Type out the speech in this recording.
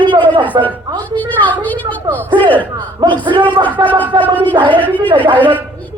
बघत असतात? अहो, तिथं आवडीने बघतो. सिरियल. मग सिरियल बघता बघता मध्ये जाहिरात येते का जाहिरात?